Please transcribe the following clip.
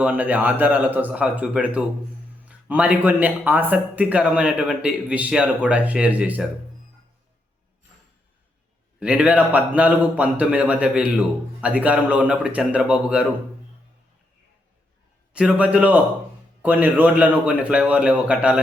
అన్నది ఆధారాలతో సహా చూపెడుతూ మరికొన్ని ఆసక్తికరమైనటువంటి విషయాలు కూడా షేర్ చేశారు. 2014-19 మధ్య వీళ్ళు అధికారంలో ఉన్నప్పుడు చంద్రబాబు గారు తిరుపతిలో కొన్ని రోడ్లను, కొన్ని ఫ్లైఓవర్లు ఏవో కట్టాలని.